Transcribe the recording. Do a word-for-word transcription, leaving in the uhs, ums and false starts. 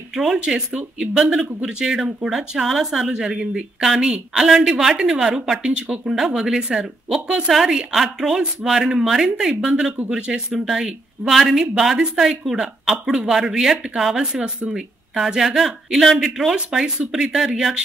Troll చేస్తూ ఇబ్బందులకు గురి చేయడం కూడా చాలా సార్లు జరిగింది. కానీ అలాంటి వాటిని వారు పట్టించుకోకుండా వదిలేశారు. ఒక్కోసారి ఆ ట్రోల్స్ వారిని మరింత ఇబ్బందులకు గురి చేస్తుంటాయి, వారిని బాధిస్తాయి కూడా. అప్పుడు వారు రియాక్ట్ కావాల్సి వస్తుంది. తాజాగా ఇలాంటి ట్రోల్స్ పై సుప్రీత రియాక్షన్.